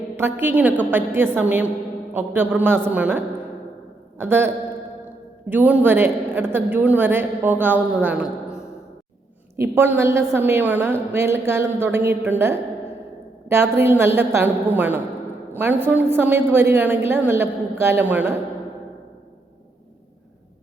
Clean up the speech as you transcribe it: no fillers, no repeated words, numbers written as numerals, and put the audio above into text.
ട്രക്കിങ്ങിനൊക്കെ പറ്റിയ സമയം ഒക്ടോബർ മാസമാണ്. അത് ജൂൺ വരെ, അടുത്ത ജൂൺ വരെ പോകാവുന്നതാണ്. ഇപ്പോൾ നല്ല സമയമാണ്. വേനൽക്കാലം തുടങ്ങിയിട്ടുണ്ട്. രാത്രിയിൽ നല്ല തണുപ്പുമാണ്. മൺസൂൺ സമയത്ത് വരികയാണെങ്കിൽ നല്ല പൂക്കാലമാണ്.